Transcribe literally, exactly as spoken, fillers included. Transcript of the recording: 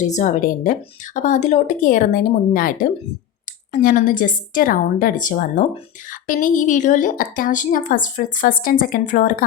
അവിടെയുണ്ട്. അപ്പോൾ അതിലോട്ട് കയറുന്നതിന് മുന്നായിട്ട് ഞാനൊന്ന് ജസ്റ്റ് റൗണ്ട് അടിച്ച് വന്നു. പിന്നെ ഈ വീഡിയോയിൽ അത്യാവശ്യം ഞാൻ first first and second floor.